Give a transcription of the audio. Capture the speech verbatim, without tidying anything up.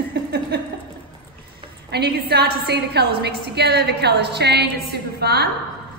And you can start to see the colors mixed together, the colors change, it's super fun.